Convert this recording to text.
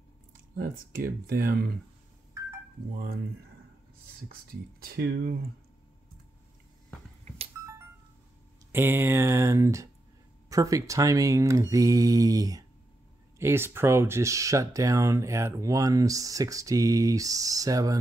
Let's give them 162. And perfect timing, the Ace Pro just shut down at 167.